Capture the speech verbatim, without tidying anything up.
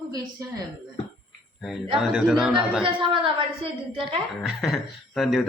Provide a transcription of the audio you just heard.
গৈছেহে বোলে। এই, তাৰ দেউতা তাৰমানে নাযায়। পূজা চাব যাবা দিছে দেউতাকে। তাৰ দেউতা।